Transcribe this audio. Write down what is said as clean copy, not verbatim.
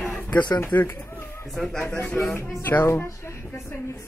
Köszöntük! Viszontlátásra! Ciao! Köszönjük.